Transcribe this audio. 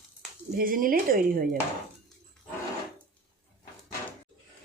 ভেজে নিলেই তৈরি হয়ে যাবে।